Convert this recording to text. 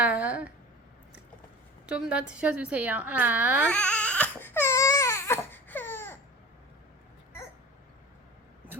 좀 더 드셔주세요. 아.